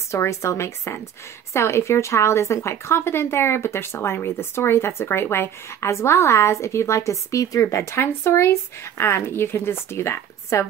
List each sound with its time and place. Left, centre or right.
0.1 s speech: left